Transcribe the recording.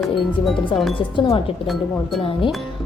ഇഞ്ചി വെളുത്തുള്ളി സവാള ജസ്റ്റ് ഒന്ന് വാട്ടിയിട്ട് രണ്ട് മുകളിലേക്ക് ഞാൻ.